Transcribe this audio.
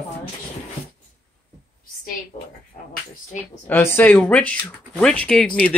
Punch. Stapler. I don't know if there's staples in here. Say, Rich gave me